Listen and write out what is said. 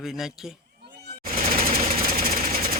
નાખી.